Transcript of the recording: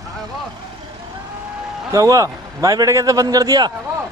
क्या हुआ, वाइब्रेटर कैसे बंद कर दिया?